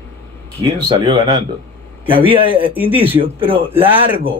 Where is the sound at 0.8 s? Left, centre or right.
Centre.